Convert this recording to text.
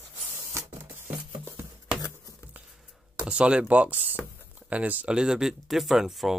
A solid box, and it's a little bit different from